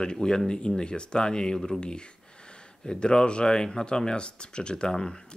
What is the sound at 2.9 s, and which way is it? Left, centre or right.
Speech, left.